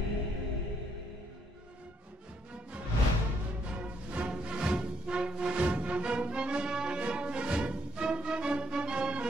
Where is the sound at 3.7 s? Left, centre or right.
Right.